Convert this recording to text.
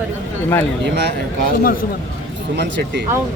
Suman Shetty. అవును.